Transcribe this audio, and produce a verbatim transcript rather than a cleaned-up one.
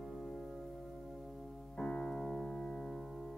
(no speech)